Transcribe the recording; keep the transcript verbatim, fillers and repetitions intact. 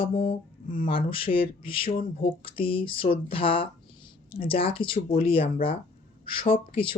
মানুষের ভীষণ ভক্তি, শ্রদ্ধা, যা কিছু বলি আমরা, সব কিছু।